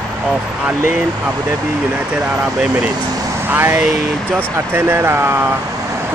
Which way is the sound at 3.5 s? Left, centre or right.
Right.